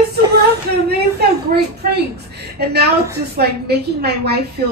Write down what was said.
Used to love them. They used to have great pranks. And now it's just like making my wife feel